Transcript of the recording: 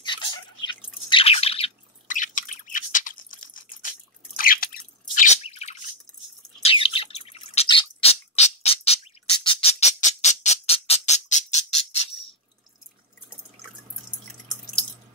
(no speech)